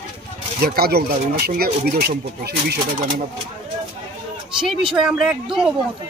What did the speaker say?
যে কাজল দাস, ওনার সঙ্গে অবৈধ সম্পর্ক, সেই বিষয়টা জানেন আপনি? সেই বিষয়ে আমরা একদম অবগত।